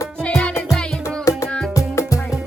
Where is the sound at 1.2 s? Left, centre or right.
Left.